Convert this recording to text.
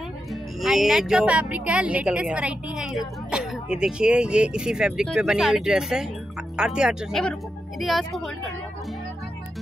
ये जो फैब्रिक है, लेटेस्ट वैरायटी है, ये देखो। ये देखिए, ये इसी फैब्रिक पे बनी हुई ड्रेस है। आरती आर्ट एक बार रुको, यदि इसको होल्ड कर लो।